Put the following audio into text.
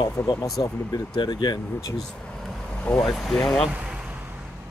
I got myself in a bit of debt again, which is always a downer.